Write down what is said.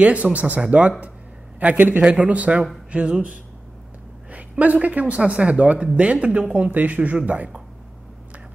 Esse sumo sacerdote é aquele que já entrou no céu, Jesus. Mas o que é um sacerdote dentro de um contexto judaico?